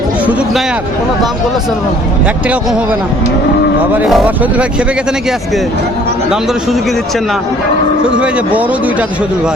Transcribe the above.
সুযোগ নাই আর। কোনো দাম করলে চলবে না। 1 টাকাও কম হবে না। বাবা রে বাবা, শহীদুল ভাই খেপে গেছে নাকি আজকে? দাম দরের সুযোগই দিচ্ছেন না। শহীদুল ভাই, যে বড় দুইটা আছে শহীদুল ভাই।